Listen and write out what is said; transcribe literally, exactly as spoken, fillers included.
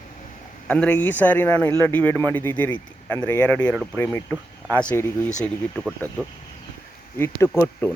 ಅಂದರೆ ಈ ಸಾರಿ ನಾನು ಎಲ್ಲ ಡಿವೈಡ್ ಮಾಡಿದ್ದು ಇದೇ ರೀತಿ. ಅಂದರೆ ಎರಡು ಎರಡು ಫ್ರೇಮ್ ಇಟ್ಟು ಆ ಸೈಡಿಗೂ ಈ ಸೈಡಿಗೂ ಇಟ್ಟು ಕೊಟ್ಟದ್ದು. ಇಟ್ಟು ಕೊಟ್ಟು.